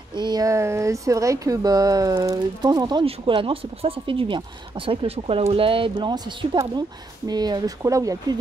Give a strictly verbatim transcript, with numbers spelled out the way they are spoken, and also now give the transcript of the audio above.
Et euh, c'est vrai que bah, de temps en temps, du chocolat noir, c'est pour ça, ça fait du bien. C'est vrai que le chocolat au lait, blanc, c'est super bon, mais le chocolat où il y a le plus de